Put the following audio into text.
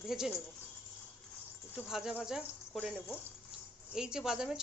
ভেজে নেব, একটু ভাজা ভাজা করে নেব। এই যে বাদামের।